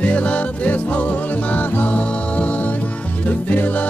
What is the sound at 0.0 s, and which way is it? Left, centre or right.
Music, left.